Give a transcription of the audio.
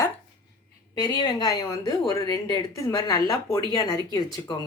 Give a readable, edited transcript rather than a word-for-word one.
பெரிய வெங்காயம் வந்து ஒரு 2 எடுத்து இது மாதிரி நல்லா பொடியாக நறுக்கி வச்சுக்கோங்க.